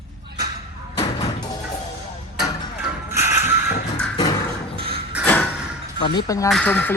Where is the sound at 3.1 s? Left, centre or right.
Centre.